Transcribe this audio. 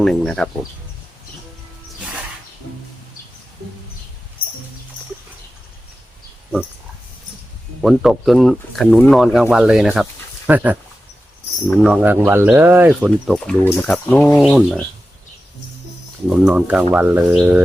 หนึ่งนะครับผม ฝนตกจนขนุนนอนกลางวันเลยนะครับ ขนุนนอนกลางวันเลย ฝนตกดูนะครับนู่นนะ ขนุนนอนกลางวันเล